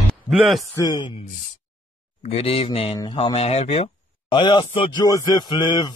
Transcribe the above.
Blessings. Good evening. How may I help you? A yah so Joseph live?